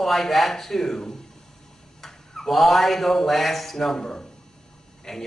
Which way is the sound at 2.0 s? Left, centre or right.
Centre.